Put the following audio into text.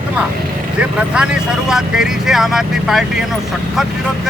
જે પ્રથાની શરૂઆત કરી છે, આમ આદમી પાર્ટી એનો સખત વિરોધ.